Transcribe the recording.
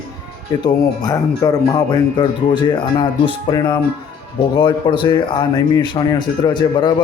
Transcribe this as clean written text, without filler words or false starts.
એ તો ભયંકર મહાભયંકર દ્રોહ છે. આના દુષ્પરિણામ ભોગવવા જ પડશે. આ નૈમિષારણ્ય ક્ષેત્ર છે, બરાબર.